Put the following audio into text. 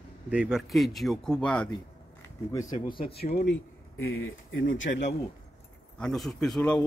Dei parcheggi occupati in queste postazioni e non c'è lavoro. Hanno sospeso il lavoro.